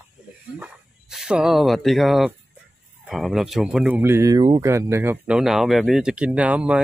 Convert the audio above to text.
สวัสดีครับ พามารับชมพ่อหนุ่มหลิวกันนะครับหนาวๆแบบนี้จะกินน้ำไหม